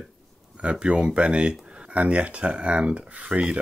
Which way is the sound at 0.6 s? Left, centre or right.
Right.